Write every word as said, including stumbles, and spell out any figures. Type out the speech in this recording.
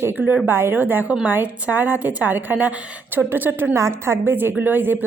এগুলোর বাইরেও দেখো মায়ের চার হাতে চারখানা ছোট্ট ছোট্ট নাক থাকবে, যেগুলো ওই যে।